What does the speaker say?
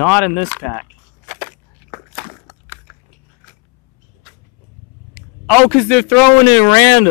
Not in this pack. Oh, because they're throwing in random.